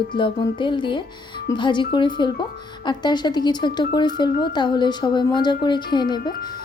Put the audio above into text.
লবণ, তেল দিয়ে ভাজি করে ফেলবো, আর তার সাথে কিছু একটা করে ফেলবো, তাহলে সবাই মজা করে খেয়ে নেবে।